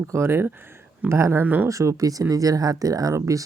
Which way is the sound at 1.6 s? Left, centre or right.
Right.